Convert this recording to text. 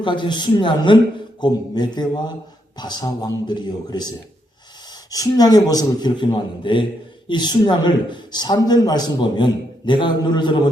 가진 숫양은 곧 메대와 바사 왕들이요 그랬어요. 숫양의 모습을 기록해 놓았는데 이 숫양을 3절 말씀 보면 내가 눈을 들어보니.